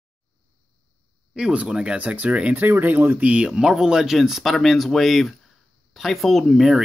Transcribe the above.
Hey, what's going on, guys? Hex here, and today we're taking a look at the Marvel Legends Spider-Man's Wave Typhoid Mary.